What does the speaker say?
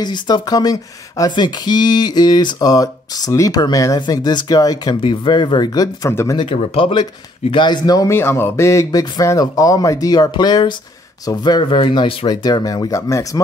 Stuff coming. I think he is a sleeper, man. I think this guy can be very, very good from Dominican Republic. You guys know me. I'm a big, big fan of all my DR players. So very, very nice right there, man. We got Max.